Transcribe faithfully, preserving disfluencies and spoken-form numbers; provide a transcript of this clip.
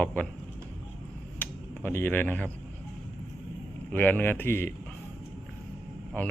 อบก่อน พอดีเลยนะครับ เหลือเนื้อที่